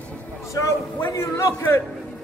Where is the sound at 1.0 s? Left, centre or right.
Left.